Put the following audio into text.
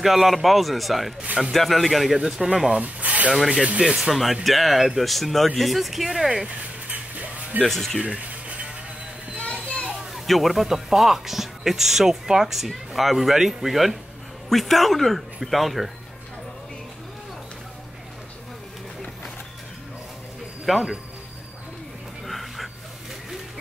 Got a lot of balls inside. I'm definitely gonna get this for my mom. Then I'm gonna get this for my dad, the Snuggie. This is cuter. This is cuter. Yo, what about the fox? It's so foxy. All right, we ready? We good? We found her! We found her. Found her.